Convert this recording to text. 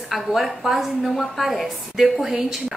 Agora quase não aparece. Decorrente